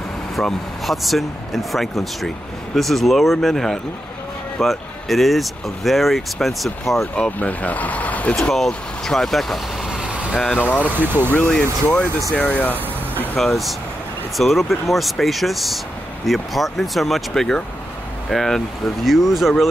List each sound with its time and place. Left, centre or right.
0.4 s speech: centre
7.2 s speech: left
8.4 s speech: centre
10.6 s speech: left
13.1 s vehicle: left
13.4 s speech: centre
17.3 s speech: centre
19.0 s speech: centre